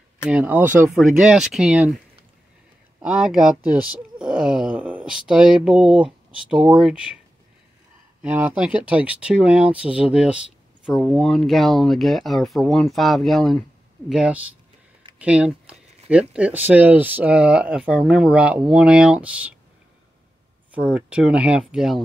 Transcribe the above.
And also for the gas can, I got this Stabl storage, and I think it takes 2 ounces of this for 1 gallon of gas, or for 1 5-gallon gas can. It says, if I remember right, 1 ounce for 2.5 gallons.